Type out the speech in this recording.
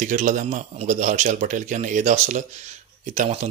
කරලා දැම්මා. මොකද හර්ෂල් පටේල් කියන්නේ ඒ දවස්වල ඉතාමත්.